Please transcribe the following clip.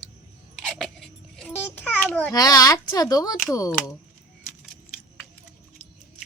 হ্যাঁ আচ্ছা দেবো তো।